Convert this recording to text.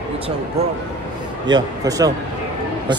With your bro. Yeah, for sure.